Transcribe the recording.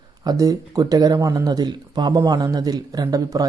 അത് കുറ്റകരമാണെന്നതിൽ, പാപമാണെന്നതിൽ രണ്ടഭിപ്രായമില്ല.